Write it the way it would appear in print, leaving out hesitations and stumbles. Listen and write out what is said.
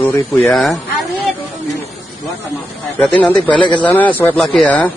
Ribu ya. Berarti nanti balik ke sana swab lagi ya.